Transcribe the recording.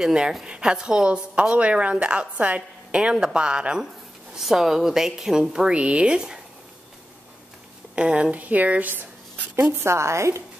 In there has holes all the way around the outside and the bottom so they can breathe. And here's inside.